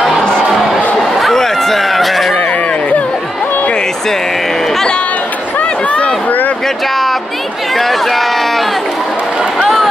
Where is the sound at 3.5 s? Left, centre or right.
Left.